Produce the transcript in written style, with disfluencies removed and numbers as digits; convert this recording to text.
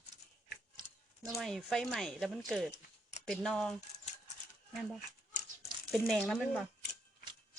หน่อไม้ไฟไหม้แล้วมันเกิดเป็นนอง แม่นบ่ เป็นแหนงแล้วแม่นบ่